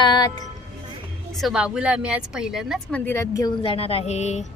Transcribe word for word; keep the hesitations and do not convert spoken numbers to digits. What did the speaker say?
So बाबूला आम्ही आज पहिल्यांदाच मंदिरात घेऊन जाणार आहे.